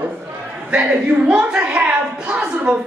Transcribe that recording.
That if you want to have positive